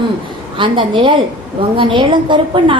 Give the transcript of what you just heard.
அந்த நிழல் உங்கள் நிழலும் கருப்பு, நான்.